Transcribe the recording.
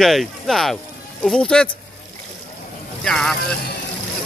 Oké, nou, hoe voelt het? Ja,